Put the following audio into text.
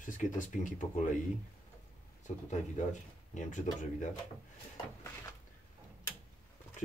Wszystkie te spinki po kolei. Co tutaj widać? Nie wiem, czy dobrze widać.